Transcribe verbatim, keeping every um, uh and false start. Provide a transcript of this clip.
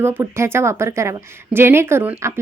पुठ्ठ्याचा वापर करावा, जेणेकरून आपल्या.